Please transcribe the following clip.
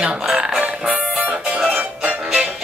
Nomás.